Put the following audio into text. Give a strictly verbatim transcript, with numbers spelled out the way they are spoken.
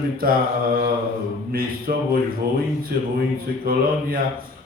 Ta miejscowość Wołyńce, Wołyńce Kolonia.